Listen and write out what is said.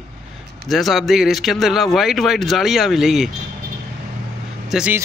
जैसा आप देख रहे हैं इसके अंदर ना वाइट वाइट जालियाँ मिलेंगी। जैसे इस।